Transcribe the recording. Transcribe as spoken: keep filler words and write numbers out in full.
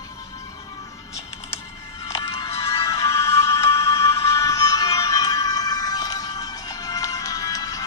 (no speech)